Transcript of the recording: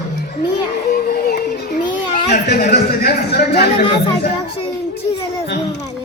मी आज त्यांना रस्ता द्या ना, सरळ. जलनासाठी ऑक्सिजनची गरज घेऊन आले.